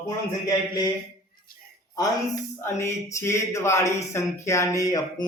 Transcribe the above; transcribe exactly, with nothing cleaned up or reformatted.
અપૂર્ણાંક સંખ્યા એટલે અંશ અને છેદવાળી સંખ્યાને અપૂર્ણાંક.